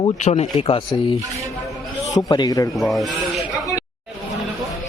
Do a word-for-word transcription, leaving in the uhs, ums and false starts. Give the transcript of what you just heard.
ચૌદસો ને એકાસી, સુપર એ ગ્રેડ કપાસ.